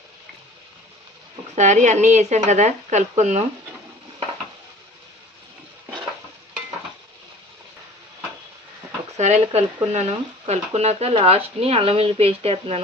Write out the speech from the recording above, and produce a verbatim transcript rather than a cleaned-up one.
ఒకసారి అన్నీ వేసాం కదా, కలుపుకుందాం. ఒకసారి ఇలా కలుపుకున్నాను. కలుపుకున్నాక లాస్ట్ని అల్లం వెల్లుల్లి పేస్ట్ వేస్తున్నాను.